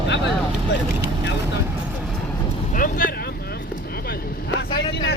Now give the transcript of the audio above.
આમ કર, આમ આમ આ બાજુ.